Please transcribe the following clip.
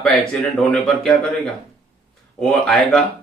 आपका एक्सीडेंट होने पर क्या करेगा? वो आएगा।